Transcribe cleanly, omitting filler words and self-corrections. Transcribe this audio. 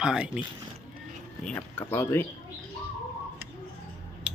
พายนี่ นี่ครับกระเป๋าตัวนี้